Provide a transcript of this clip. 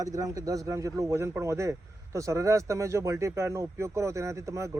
5 ગ્રામ કે 10 ગ્રામ જેટલું વજન પણ વધે, તો સરેરાશ તમે જો મલ્ટીપ્લાયરનો ઉપયોગ કરો તેનાથી તમારે.